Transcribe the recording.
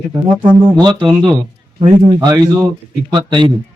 31 31 5 5 25.